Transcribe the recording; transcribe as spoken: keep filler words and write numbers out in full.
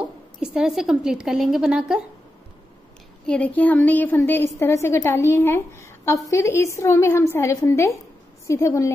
इस तरह से कंप्लीट कर लेंगे बनाकर। ये देखिए हमने ये फंदे इस तरह से घटा लिए हैं। अब फिर इस रो में हम सारे फंदे सीधे बुन लेंगे।